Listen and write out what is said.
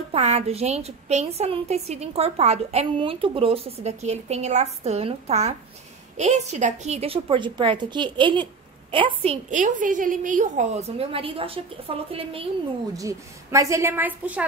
Encorpado, gente, pensa num tecido encorpado. É muito grosso esse daqui, ele tem elastano, tá? Este daqui, deixa eu pôr de perto aqui, ele é assim, eu vejo ele meio rosa. O meu marido falou que ele é meio nude, mas ele é mais puxado.